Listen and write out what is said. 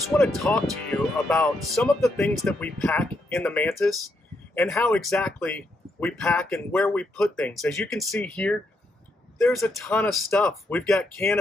Just want to talk to you about some of the things that we pack in the Mantus and how exactly we pack and where we put things. As you can see here, there's a ton of stuff. We've got